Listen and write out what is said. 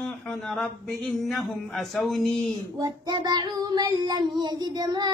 رب إنهم أسوني واتبعوا من لم يزد.